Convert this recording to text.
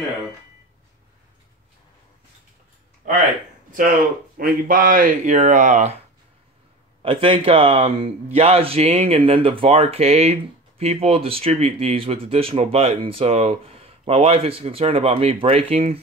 All right, so when you buy your, I think Yajing and then the Varcade people distribute these with additional buttons. So my wife is concerned about me breaking.